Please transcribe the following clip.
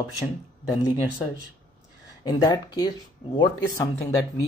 Option than linear search. In that case, what is something that we